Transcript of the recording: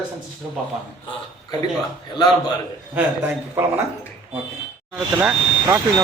And சிஸ்டரும் பார்ப்பாங்க. கண்டிப்பாக எல்லாரும் பாருங்க. Thank you. போலாமாண்ணா? ஓகே. நேரத்தில் டிராஃபிக்.